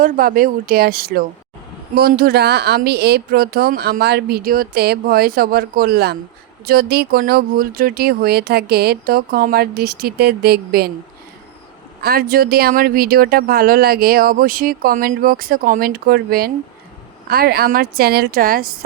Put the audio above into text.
সুন্দরভাবে উঠে আসলো। বন্ধুরা, আমি এই প্রথম আমার ভিডিওতে ভয়েস ওভার করলাম। যদি কোনো ভুল ত্রুটি হয়ে থাকে তো ক্ষমার দৃষ্টিতে দেখবেন। আর যদি আমার ভিডিওটা ভালো লাগে অবশ্যই কমেন্ট বক্সে কমেন্ট করবেন, আর আমার চ্যানেলটা।